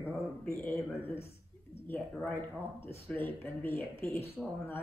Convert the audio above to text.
Will be able to get right off to sleep and be at peace all night.